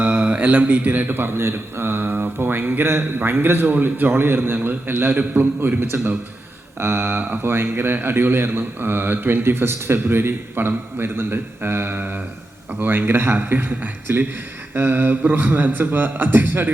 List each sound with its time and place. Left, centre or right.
0.0 s speech: right
1.5 s a sound: right
3.2 s a man's voice: right
6.7 s a man's voice: right
7.5 s a man's voice: right